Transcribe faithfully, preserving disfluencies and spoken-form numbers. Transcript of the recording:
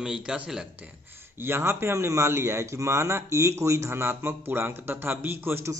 प्रमेयिका से लगते हैं। यहाँ पे हमने मान लिया है कि माना ए कोई धनात्मक पूर्णांक तथा B equals to.